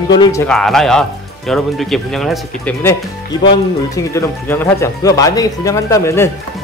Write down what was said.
거를 제가 알아야 여러분들께 분양을 할 수 있기 때문에 이번 올챙이들은 분양을 하지 않고요. 만약에 분양한다면은